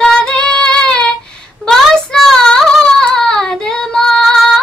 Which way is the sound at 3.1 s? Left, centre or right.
Centre.